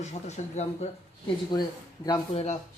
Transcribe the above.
1700 গ্রাম করে কেজি করে গ্রাম করে এরা।